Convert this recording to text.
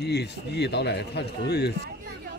一到来，他后头就。